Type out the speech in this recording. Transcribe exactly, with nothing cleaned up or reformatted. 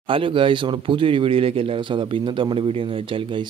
Hello guys, നമ്മുടെ പുതിയൊരു വീഡിയോയിലേക്ക് എല്ലാവർക്കും സ്വാഗതം. അപ്പോൾ ഇന്നത്തെ നമ്മുടെ വീഡിയോ എന്ന് വെച്ചാൽ ഗൈസ്,